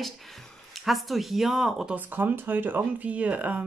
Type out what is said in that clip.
Hast du hier oder es kommt heute irgendwie